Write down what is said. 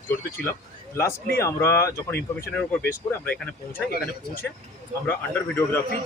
জড়িত ছিলাম। লাস্টলি আমরা যখন ইনফরমেশনের উপর বেস করে আমরা এখানে পৌঁছাই, এখানে পৌঁছে আমরা আন্ডার ভিডিওগ্রাফি।